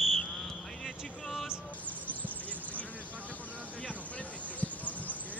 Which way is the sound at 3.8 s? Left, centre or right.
Left.